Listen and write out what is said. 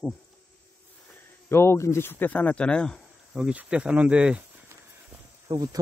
여기 이제 축대 싸놨잖아요. 여기 축대 싸놓은 데서부터.